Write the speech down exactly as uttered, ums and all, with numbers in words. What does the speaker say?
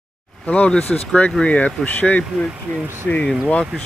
Hello, this is Gregory at Boucher Buick G M C in Waukesha.